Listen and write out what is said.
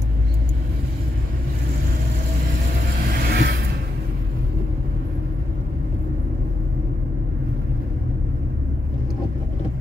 (no speech)